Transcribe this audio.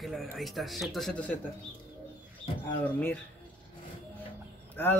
Ahí está, Z, Z, Z. A dormir. A